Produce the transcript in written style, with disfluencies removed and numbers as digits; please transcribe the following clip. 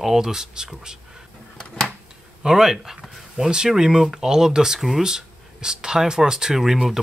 All those screws. Alright, once you removed all of the screws, it's time for us to remove the